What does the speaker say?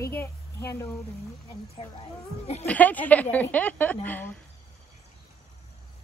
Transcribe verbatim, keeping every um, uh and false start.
They get handled and, and terrorized every day. No.